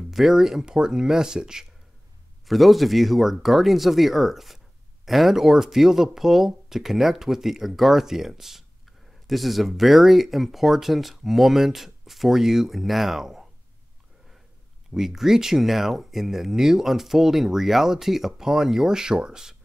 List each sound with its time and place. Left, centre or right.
0.1 s speech: centre
15.0 s speech: centre